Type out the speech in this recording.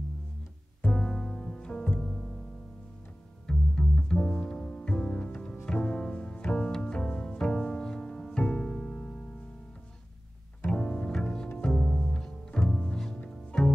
(no speech)